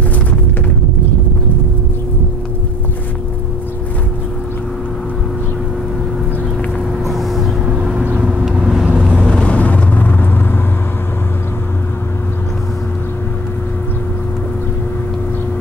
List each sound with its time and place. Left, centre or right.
7.1 s vehicle: centre
7.6 s vehicle: centre
9.3 s vehicle: left